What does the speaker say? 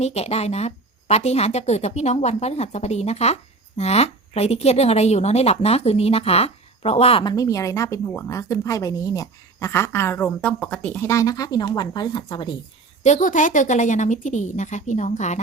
นี้แกะได้นะปาฏิหาริย์จะเกิดกับพี่น้องวันพฤหัสบดีนะคะนะใครที่เครียดเรื่องอะไรอยู่นอนให้หลับนะคืนนี้นะคะ เพราะว่ามันไม่มีอะไรน่าเป็นห่วงนะขึ้นไพ่ใบนี้เนี่ยนะคะ อารมณ์ต้องปกติให้ได้นะคะ พี่น้องวันพฤหัสบดี เจอคู่แท้เจอกัลยาณมิตรที่ดีนะคะ พี่น้องค่ะ